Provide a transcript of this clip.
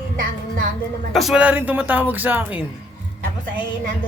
Nando naman. Tapos wala rin tumatawag sa akin. Tapos ay nando.